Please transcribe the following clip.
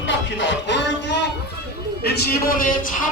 한 바퀴 더 돌고 위치 이번에 차.